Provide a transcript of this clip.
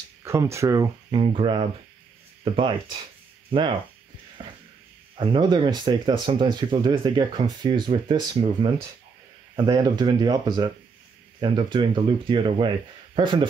Come through and grab the bight. Now, another mistake that sometimes people do is they get confused with this movement and they end up doing the opposite. They end up doing the loop the other way. Apart from the